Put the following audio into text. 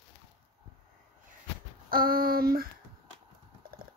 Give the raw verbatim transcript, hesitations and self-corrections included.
Um.